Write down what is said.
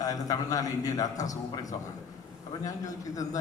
തമിഴ്നാട് ഇന്ത്യയിൽ അത്ര super hit സോങ്ങാണ്. അപ്പോൾ ഞാൻ ചോദിച്ചു, ഇതെന്താ?